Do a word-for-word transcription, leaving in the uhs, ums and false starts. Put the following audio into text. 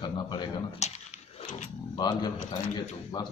करना पड़ेगा ना, तो बाल जब हटाएंगे तो बस।